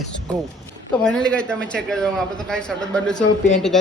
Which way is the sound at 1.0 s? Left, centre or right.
Centre.